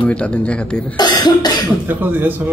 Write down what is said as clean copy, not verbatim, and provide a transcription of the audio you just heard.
वयता तेंच्या खातीर? हे सगळं.